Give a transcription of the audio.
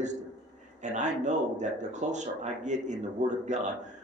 Wisdom. And I know that the closer I get in the Word of God,